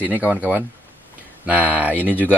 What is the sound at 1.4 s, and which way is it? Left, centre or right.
Speech, centre.